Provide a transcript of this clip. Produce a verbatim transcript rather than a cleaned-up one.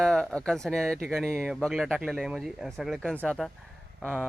कणसाने या ठिकाणी बगल्या टाकलेल्या आहे, म्हणजे सगळे कणसं आता. अं,